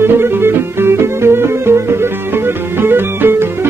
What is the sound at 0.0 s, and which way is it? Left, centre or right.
Music, right.